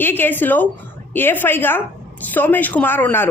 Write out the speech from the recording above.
ఈ కేసులో A5గా సోమేష్ కుమార్ ఉన్నారు.